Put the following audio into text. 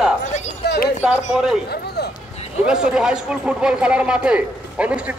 ঠিক তারপরেই দুলেশ্বরী high school football খেলার মাঠে অনুষ্ঠিত।